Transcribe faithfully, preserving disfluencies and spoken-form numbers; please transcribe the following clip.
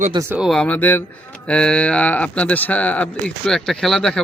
করতেছে, ও আমাদের আহ, আপনাদের সা- আপ- একটু একটা খেলা দেখা।